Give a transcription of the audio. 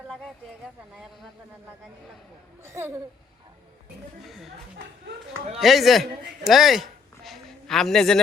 এই যে, এই আপনি জেনে।